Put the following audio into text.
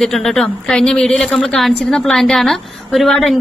ചെയ്തിട്ടുണ്ട് കേട്ടോ. കഴിഞ്ഞ വീഡിയോയിലൊക്കെ നമ്മൾ കാണിച്ചിരുന്ന പ്ലാന്റ് ആണ്. ഒരുപാട്.